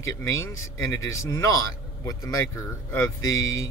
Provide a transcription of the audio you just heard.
It means, and it is not what the maker of the